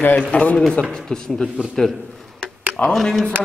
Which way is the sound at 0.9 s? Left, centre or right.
Centre.